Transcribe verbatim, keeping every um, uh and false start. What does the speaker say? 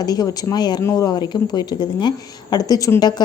அதிகபட்சமாக இரநூறுவா வரைக்கும் போயிட்டுருக்குதுங்க. அடுத்து சுண்டக்காய்.